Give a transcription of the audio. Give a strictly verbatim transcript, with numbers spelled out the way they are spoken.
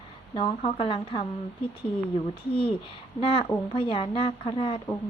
น้องเขากำลังทำพิธีอยู่ที่หน้าองค์พญานาคราชองค์